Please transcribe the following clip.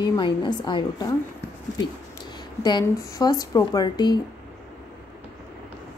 Minus iota b. Then first property.